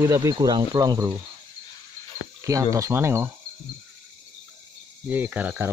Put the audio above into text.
Tapi kurang plong, Bro. Ki atos maneh oh. Ye gara-gara.